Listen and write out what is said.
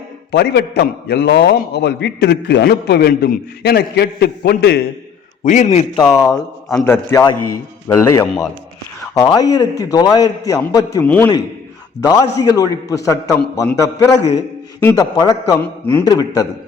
பரிவட்டம் எல்லாம் அவள் வீட்டிற்கு அனுப்ப வேண்டும் என கேட்டுக்கொண்டு உயிர் நீத்தாள் அந்த தியாகி வெள்ளையம்மாள். 1953 தாசிகள் ஒழிப்பு சட்டம் வந்த பிறகு இந்த பழக்கம் நின்றுவிட்டது.